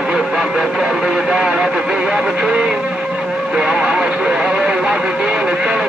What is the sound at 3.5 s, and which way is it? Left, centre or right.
Music, centre.